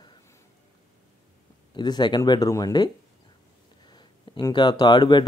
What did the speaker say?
ఇది second bedroom అండి. ఇంకా థర్డ్ బెడ్రూమ్.